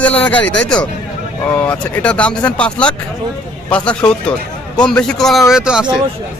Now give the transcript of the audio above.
জেলার গাড়ি, তাই তো? ও আচ্ছা, এটার দাম দিচ্ছেন 5 লাখ, 5,70,000। কম বেশি করার হয়ে তো আছে।